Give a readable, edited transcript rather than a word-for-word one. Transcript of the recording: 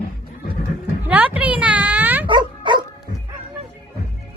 Hello, Trina!